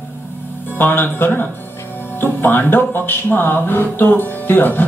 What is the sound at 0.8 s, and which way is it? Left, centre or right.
Speech, left.